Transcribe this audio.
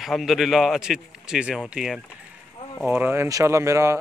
अल्हम्दुलिल्लाह अच्छी चीज़ें होती हैं। और इंशाअल्लाह मेरा।